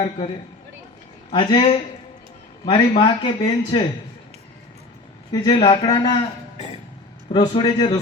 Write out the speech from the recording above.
કરે. આજે મારી મા કે બેન છે કે જે લાકડાના રસોડે જે.